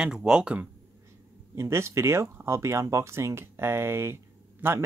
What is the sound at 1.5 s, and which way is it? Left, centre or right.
Speech, right.